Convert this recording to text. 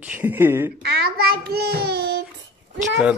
Ki. Çıkar.